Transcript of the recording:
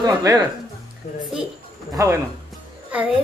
¿Las playeras? Sí. Ah, bueno. A ver.